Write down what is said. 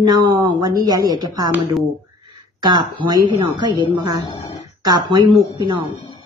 น้องวันนี้ยายละเอียดจะพามาดู กาบหอยพี่น้องเคยเห็นไหมคะ กาบหอยมุกพี่น้อง